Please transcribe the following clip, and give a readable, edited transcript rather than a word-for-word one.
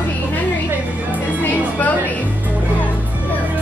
Henry, his name's Bodie.